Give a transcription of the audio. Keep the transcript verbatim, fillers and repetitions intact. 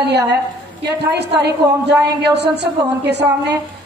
लिया है कि अट्ठाईस तारीख को हम जाएंगे और संसद भवन के सामने।